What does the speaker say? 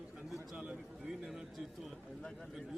అందించాలని గ్రీన్ ఎనర్జీతో ఒక న్యూ.